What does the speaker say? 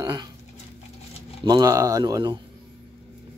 Mga ano-ano.